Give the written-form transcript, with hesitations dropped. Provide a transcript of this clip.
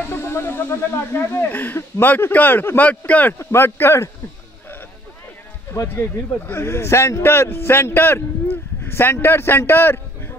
Makkar, Makkar, Makkar. बच गई, फिर बच गई। Centre, centre, centre, centre.